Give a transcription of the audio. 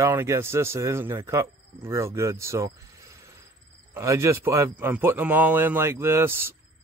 Down against this, it isn't going to cut real good. So I'm putting them all in like this.